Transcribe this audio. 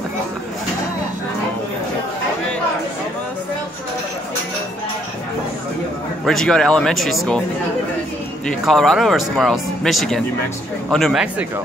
Where'd you go to elementary school? Colorado or somewhere else? Michigan. New Mexico. Oh, New Mexico.